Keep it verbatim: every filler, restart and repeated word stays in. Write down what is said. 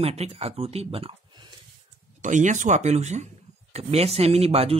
Metric આકૃતિ બનાવો. તો અહીંયા શું આપેલું છે કે બે સેમીની બાજુ.